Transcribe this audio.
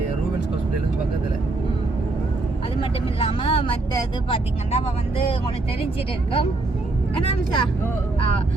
Ruben's ஹாஸ்பிட்டலுக்கு பக்கத்தில். அது மட்டும் இல்லாமல் மற்ற இது பார்த்தீங்கன்னா அவ வந்து உங்களுக்கு தெரிஞ்சிருக்கும். என்ன?